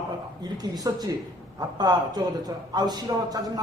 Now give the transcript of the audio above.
이렇게 있었지. 아빠 어쩌고 저쩌고 아우 싫어 짜증나.